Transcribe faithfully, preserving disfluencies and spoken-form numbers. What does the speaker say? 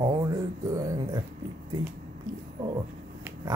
Older than F P T P O.